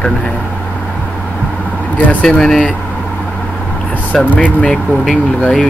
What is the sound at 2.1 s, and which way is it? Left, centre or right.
Speech, left.